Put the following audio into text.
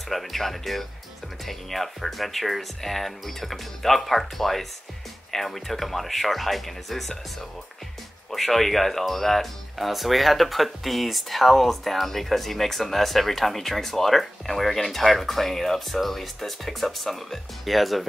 That's what I've been trying to do. So I've been taking him out for adventures, and we took him to the dog park twice, and we took him on a short hike in Azusa. So we'll show you guys all of that. So we had to put these towels down because he makes a mess every time he drinks water, and we were getting tired of cleaning it up, so at least this picks up some of it. He has a